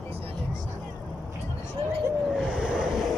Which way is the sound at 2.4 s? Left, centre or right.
Centre.